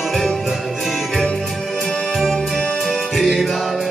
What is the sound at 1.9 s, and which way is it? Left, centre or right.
Music, left.